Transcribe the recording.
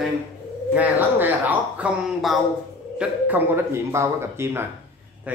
Nghe lắng nghe rõ, không bao trách, không có trách nhiệm bao cái cặp chim này.